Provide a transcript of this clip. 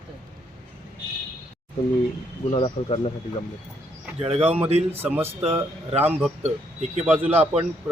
तुम्ही गुन्हा दाखल करण्यासाठी जमले? जळगावमधील समस्त रामभक्त एके बाजूला आपण.